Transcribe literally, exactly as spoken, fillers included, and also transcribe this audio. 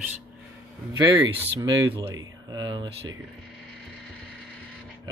Very smoothly. Uh, let's see here.